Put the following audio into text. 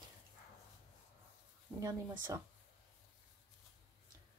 Regardez-moi ça.